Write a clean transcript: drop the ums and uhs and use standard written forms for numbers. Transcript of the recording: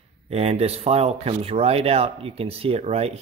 And this file comes right out. You can see it right